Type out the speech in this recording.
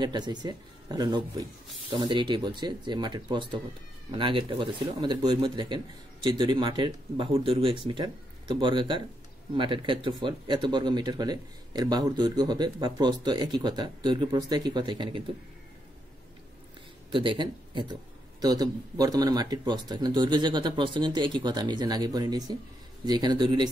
আগেরটা চাইছে তাহলে 90। তো আমাদের এটাই বলছে যে মাঠের প্রস্থ কত, মানে আগেরটা কত ছিল আমাদের বইয়ের মধ্যে দেখেন যে ধরি মাঠের বাহুর দৈর্ঘ্য এক্স মিটার, তো বর্গাকার মাঠের ক্ষেত্রফল এত বর্গ মিটার হলে এর বাহুর দৈর্ঘ্য হবে বা প্রস্থ একই কথা, দৈর্ঘ্য প্রস্থ একই কথা এখানে কিন্তু। তো দেখেন এত, তো বর্তমানে মাটির প্রস্থ, এখানে দৈর্ঘ্য যে কথা প্রস্থ কিন্তু একই কথা, আমি যে আগে বলে নিয়েছি যে এখানে দৈর্ঘ্য।